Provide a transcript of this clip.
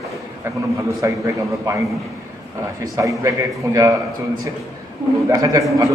এখনও ভালো side back আমরা পাইনি, সেই সাইড ব্যাকের খোঁজা চলছে। তো দেখা যাক ভালো।